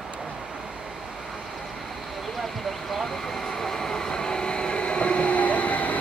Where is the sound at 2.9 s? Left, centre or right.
Centre.